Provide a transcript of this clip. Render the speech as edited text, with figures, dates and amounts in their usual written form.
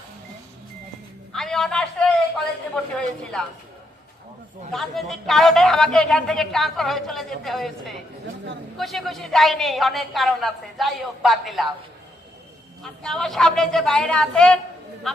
আমি অনার্সে এই কলেজে ভর্তি হয়েছিলাম। রাজনৈতিক কারণে আমাকে এখান থেকে ট্রান্সফার হয়ে চলে যেতে হয়েছে। খুশি খুশি যাইনি, অনেক কারণ আছে, যাই হোক বাদ দিলাম। আজকে আমার সামনে যে বাইরে আছেন।